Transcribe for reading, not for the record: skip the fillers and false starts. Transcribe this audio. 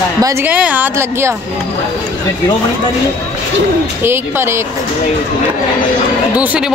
बच गए, हाथ लग गया। एक पर एक। दूसरी।